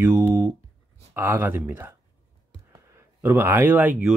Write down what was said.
you are가 됩니다. 여러분, I like you.